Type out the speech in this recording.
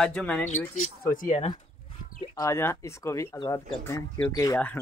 आज जो मैंने न्यू चीज़ सोची है ना कि आज ना इसको भी आज़ाद करते हैं, क्योंकि यार।